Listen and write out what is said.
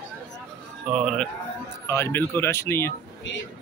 और आज बिल्कुल रश नहीं है।